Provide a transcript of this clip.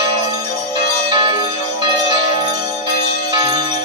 (no speech)